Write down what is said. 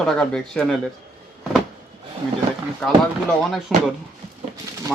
টাকার ব্যাগ চ্যানেলের। এই যে দেখেন, কালারগুলো অনেক সুন্দর।